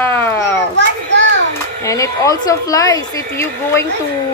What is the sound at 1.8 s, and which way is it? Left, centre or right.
A woman's voice, centre.